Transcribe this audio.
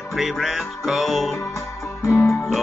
Cleveland's cold. So